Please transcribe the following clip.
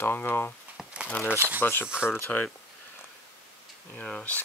Dongle. And there's a bunch of prototype, you know,